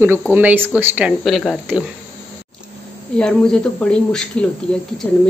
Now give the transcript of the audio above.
रुको मैं इसको स्टैंड पे लगाती हूँ। यार मुझे तो बड़ी मुश्किल होती है किचन में।